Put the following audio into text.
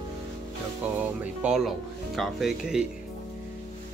有個微波爐、咖啡機。